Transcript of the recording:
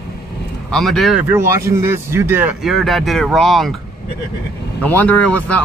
Amadeo, if you're watching this, your dad did it wrong. No wonder it was not